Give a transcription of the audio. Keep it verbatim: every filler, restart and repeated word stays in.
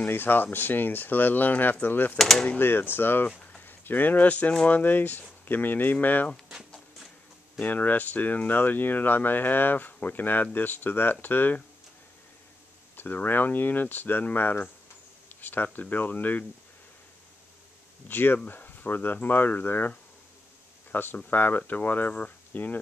These hot machines, let alone have to lift a heavy lid. So if you're interested in one of these, give me an email. If you're interested in another unit I may have, we can add this to that too. To the round units, doesn't matter. Just have to build a new jib for the motor there. Custom fab it to whatever unit.